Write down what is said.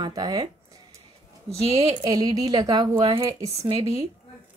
आता है। ये LED लगा हुआ है इसमें भी।